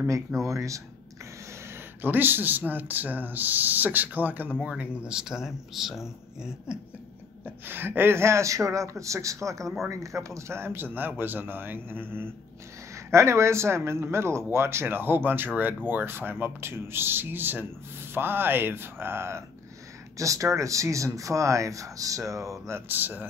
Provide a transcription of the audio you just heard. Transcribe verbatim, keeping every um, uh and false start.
Make noise. At least it's not uh, six o'clock in the morning this time, so yeah. It has showed up at six o'clock in the morning a couple of times, and that was annoying. Mm-hmm. Anyways, I'm in the middle of watching a whole bunch of Red Dwarf. I'm up to season five. Uh, just started season five, so that's uh,